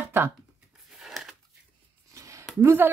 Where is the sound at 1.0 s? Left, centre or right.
Centre.